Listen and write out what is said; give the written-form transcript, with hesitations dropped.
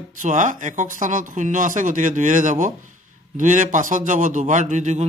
চোৱা, একক স্থানত শূন্য আছে, গতিকে দুইৰে যাব। দুইৰে পাঁচত যাব দুবাৰ, দুই দুগুণ।